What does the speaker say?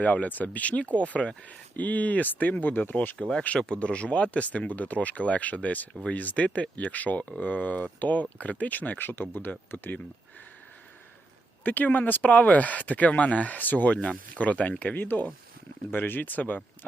Появляться бічні кофри, і з тим буде трошки легше подорожувати, з тим буде трошки легше десь виїздити, якщо то критично, якщо то буде потрібно. Такі в мене справи, таке в мене сьогодні коротеньке відео. Бережіть себе.